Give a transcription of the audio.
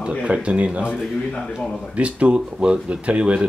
The creatinine. These two will tell you whether